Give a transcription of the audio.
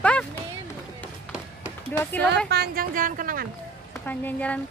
Apa? 2 kilo, Sepanjang Jalan Kenangan. Sepanjang Jalan.